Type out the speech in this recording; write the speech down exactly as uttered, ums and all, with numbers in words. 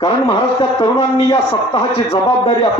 कारण महाराज, त्या तरुणांनी या सप्ताहाची जबाबदारी.